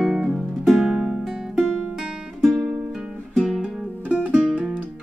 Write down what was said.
(no speech)